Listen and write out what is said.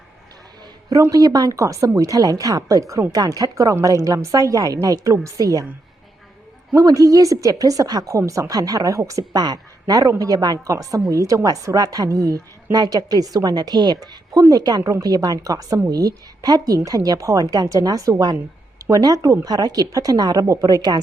โรงพยาบาลเกาะสมุยแถลงข่าวเปิดโครงการคัดกรองมะเร็งลำไส้ใหญ่ในกลุ่มเสี่ยง เมื่อวันที่ 27 พฤษภาคม 2568 ณ โรงพยาบาลเกาะสมุย จังหวัดสุราษฎร์ธานี นายจักริดสุวรรณเทพ ผู้อำนวยการโรงพยาบาลเกาะสมุย แพทย์หญิงธัญพร กาญจนสุวรรณ หัวหน้ากลุ่มภารกิจพัฒนาระบบบริการ